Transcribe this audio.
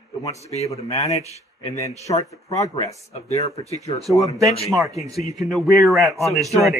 that wants to be able to manage and then chart the progress of their particular So a benchmarking, so you can know where you're at on this journey.